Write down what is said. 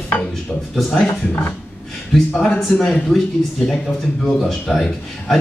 Vollgestopft. Das reicht für mich. Durchs Badezimmer hindurch geht es direkt auf den Bürgersteig.